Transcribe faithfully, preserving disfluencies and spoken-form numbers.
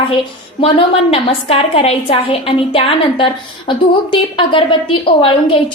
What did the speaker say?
आहे, मनोमन नमस्कार करायचा आहे आणि त्यानंतर धूप, दीप, अगरबत्ती ओवाळून घ्यायची.